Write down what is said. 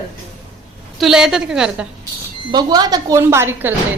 तुला येतात का करता? बघू आता कोण बारीक करते.